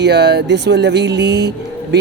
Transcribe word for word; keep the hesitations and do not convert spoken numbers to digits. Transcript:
Uh, this will really be